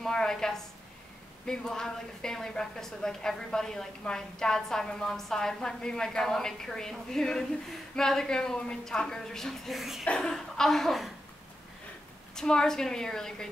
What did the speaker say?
Tomorrow, I guess, maybe we'll have like a family breakfast with like everybody, like my dad's side, my mom's side, maybe my grandma will make Korean food, and my other grandma will make tacos or something. Tomorrow's gonna be a really great